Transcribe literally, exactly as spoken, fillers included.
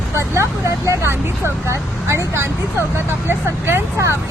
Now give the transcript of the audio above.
बदलापुरातल्या गांधी चौकात आणि गांधी चौकात आपल्या सगळ्यांचा.